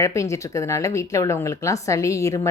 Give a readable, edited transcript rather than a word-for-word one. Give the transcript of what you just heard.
மழை பெஞ்சிட்டு இருக்கிறதுனால வீட்டில் உள்ளவங்களுக்குலாம் சளி, இருமல்.